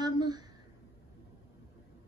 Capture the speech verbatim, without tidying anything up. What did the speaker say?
Um.